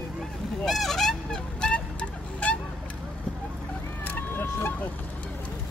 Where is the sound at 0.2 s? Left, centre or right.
Centre.